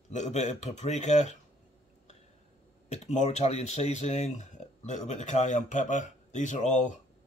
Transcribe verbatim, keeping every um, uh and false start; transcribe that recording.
A little bit of paprika, more Italian seasoning, a little bit of cayenne pepper. These are all